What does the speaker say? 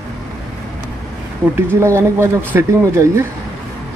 OTG लगाने के बाद आप सेटिंग में जाइए।